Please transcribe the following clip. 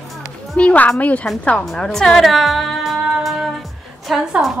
นี่ว้ามาอยู่ชั้น2แล้วทุกคน ชาดา ชั้น2